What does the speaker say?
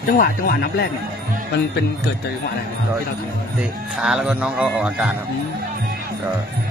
จังหวะนับแรกเนี่ยมันเป็นเกิดจากจังหวะอะไรครับที่เราทำ เตะขาแล้วก็น้องเขาออกอาการครับ ก็